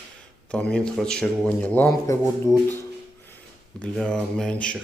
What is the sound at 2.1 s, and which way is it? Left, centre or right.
Speech, left.